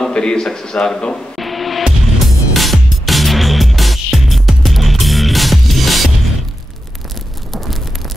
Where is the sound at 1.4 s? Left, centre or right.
Centre.